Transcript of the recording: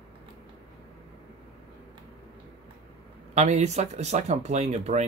I mean, it's like I'm playing a brand